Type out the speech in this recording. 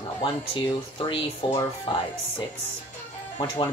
1, 2, 3, 4, 5, 6. 1, 2, 1.